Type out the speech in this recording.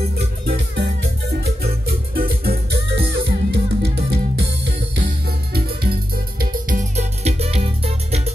(no speech)